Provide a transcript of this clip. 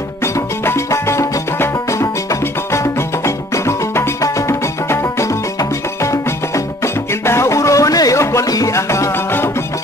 Indhaha urooney ogol ii ahaa.